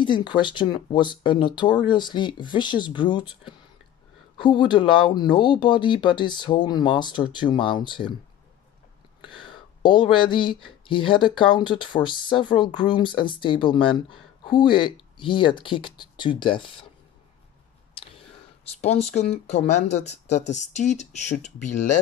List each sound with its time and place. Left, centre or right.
0.0 s speech: centre
9.5 s speech: centre
18.8 s speech: left